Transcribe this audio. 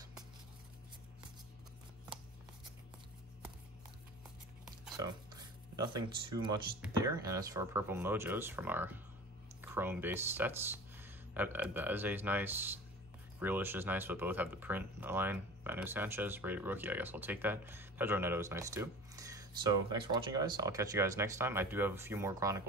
So nothing too much there. And as for our purple mojos from our chrome-based sets, the Eze is nice, Grealish is nice, but both have the print line. Manu Sanchez, rated rookie, I guess I'll take that. Pedro Neto is nice too. So thanks for watching, guys. I'll catch you guys next time. I do have a few more Chronicles.